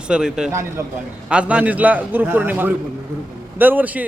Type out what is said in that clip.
Sir इथं आज नाणीजला गुरुपौर्णिमा दरवर्षी.